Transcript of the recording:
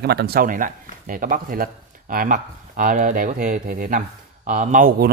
Cái mặt đằng sau này lại để các bác có thể lật mặc, để có thể nằm. Màu của nó.